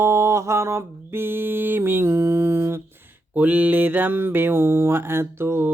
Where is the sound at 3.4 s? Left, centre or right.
Right.